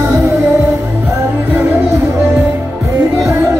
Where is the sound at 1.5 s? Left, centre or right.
Right.